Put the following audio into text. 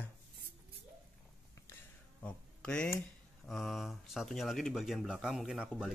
Oke, satunya lagi di bagian belakang mungkin aku balik.